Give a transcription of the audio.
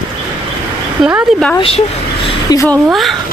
Lá de baixo e vou lá.